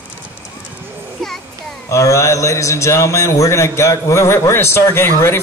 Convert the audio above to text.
All right, ladies and gentlemen, we're gonna start getting ready.